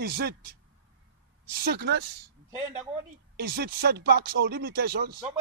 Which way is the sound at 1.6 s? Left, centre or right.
Right.